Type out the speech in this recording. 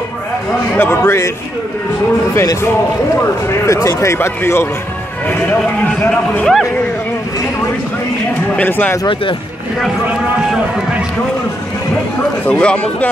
Level Bridge finish. 15K about to be over. Finish line's right there. So we're almost done.